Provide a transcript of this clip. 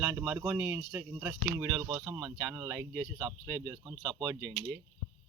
ఇలాంటి మరికొన్ని ఇంట్రెస్టింగ్ వీడియోల కోసం మన ఛానల్ లైక్ చేసి సబ్స్క్రైబ్ చేసుకొని సపోర్ట్ చేయండి.